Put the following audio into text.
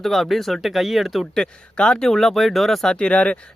அப்படின்னு சொல்லிட்டு கையை எடுத்து விட்டு கார்த்தி உள்ள போய் டோரை சாத்திடுறாரு.